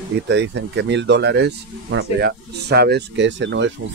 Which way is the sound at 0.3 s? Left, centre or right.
Right.